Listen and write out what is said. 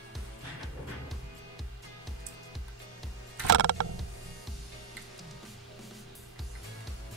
(no speech)